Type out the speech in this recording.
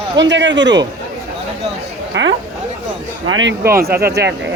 কোন জায়গার গরু? হ্যাঁ, মানিকগঞ্জ। আচ্ছা যাক।